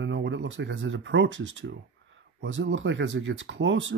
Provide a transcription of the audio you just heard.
To know what it looks like as it approaches 2. What does it look like as it gets closer?